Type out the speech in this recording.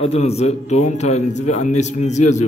Adınızı, doğum tarihinizi ve anne isminizi yazıyorsunuz.